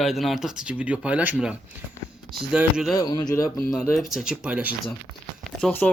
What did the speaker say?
Aydan artıqdır ki, video paylaşmıram. Sizlərə görə, ona görə bunları çəkib paylaşacağam. Çox sağ.